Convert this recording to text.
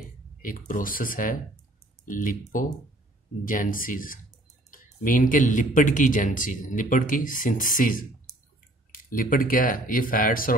एक प्रोसेस है lipogenesis, mean के लिपिड की जेनेसिस, लिपिड की सिंथेसिस। लिपिड क्या है? ये फैट्स और